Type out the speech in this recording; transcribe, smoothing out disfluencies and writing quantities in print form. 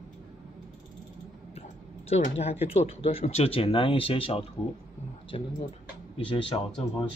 这个软件还可以做图的是吧？就简单一些小图，简单做图，一些小正方形。